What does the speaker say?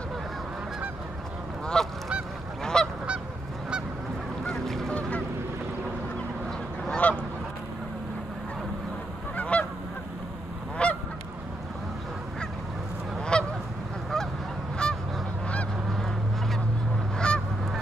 (no speech)